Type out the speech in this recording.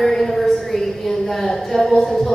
Anniversary, and Jeff Olson told